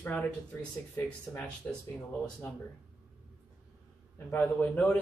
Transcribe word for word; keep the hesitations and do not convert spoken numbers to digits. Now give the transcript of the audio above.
Rounded to three sig figs to match this being the lowest number. And by the way, notice